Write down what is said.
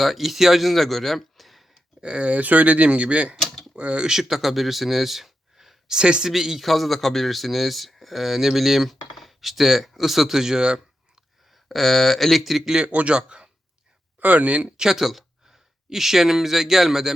İhtiyacınıza göre söylediğim gibi ışık takabilirsiniz. Sesli bir ikaz da takabilirsiniz. Ne bileyim işte ısıtıcı, elektrikli ocak. Örneğin kettle. İş yerimize gelmeden.